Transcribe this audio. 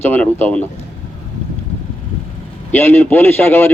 అడుగుతా ఉన్నా. ఇలా నేను పోలీస్ శాఖ వారిని.